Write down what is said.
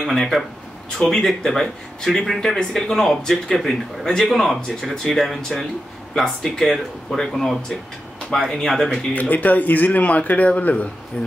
মানে একটা ছবি দেখতে পাই। 3D printer basically কোনো অবজেক্টকে প্রিন্ট করে, মানে যে কোনো অবজেক্ট, সেটা থ্রি ডাইমেনশনালি প্লাস্টিকের উপরে কোনো অবজেক্ট বা any other material. এটা ইজিলি মার্কেটে অ্যাভেলেবেল?